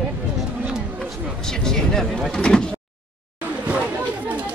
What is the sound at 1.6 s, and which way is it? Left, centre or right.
Speech, centre.